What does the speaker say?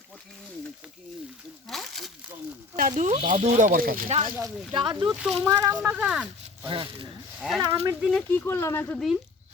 দাদু, দাদুর আবার কাজে। দাদু তোমার আম বাগান? তাহলে আমের দিনে কি করলাম এতদিন?